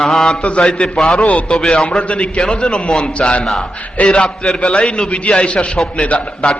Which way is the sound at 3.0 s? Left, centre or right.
Left.